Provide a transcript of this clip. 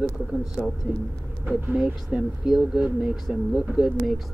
Consulting that makes them feel good, makes them look good, makes